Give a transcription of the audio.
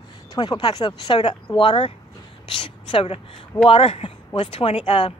24 packs of soda water. Psh, soda water was 20.